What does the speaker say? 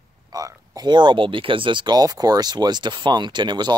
Horrible because this golf course was defunct and it was